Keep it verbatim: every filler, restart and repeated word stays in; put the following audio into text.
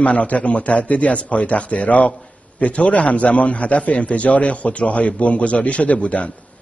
مناطق متعددی از پایتخت عراق به طور همزمان هدف انفجار خودروهای بمبگذاری شده بودند.